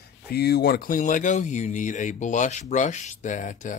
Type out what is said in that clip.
If you want to clean Lego, you need a blush brush that